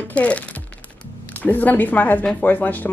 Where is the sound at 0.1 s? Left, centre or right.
Centre.